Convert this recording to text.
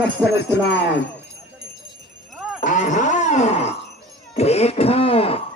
ప్రదర్శనిస్తున్నాం. ఆహా, కేక.